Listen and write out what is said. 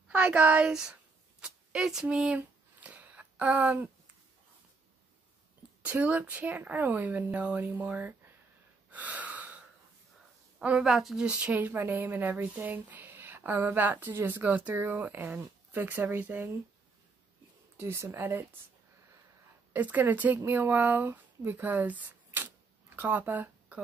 Hi guys, it's me, Tulipchan. I don't even know anymore. I'm about to just change my name and everything. I'm about to just go through and fix everything, do some edits. It's gonna take me a while because COPPA.